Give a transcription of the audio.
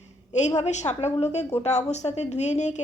এইভাবে শাপলাগুলোকে গোটা অবস্থাতে ধুয়ে নিয়ে।